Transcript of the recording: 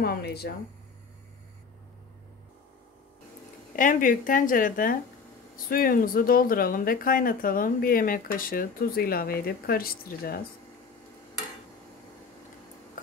Tamamlayacağım. En büyük tencerede suyumuzu dolduralım ve kaynatalım. Bir yemek kaşığı tuz ilave edip karıştıracağız.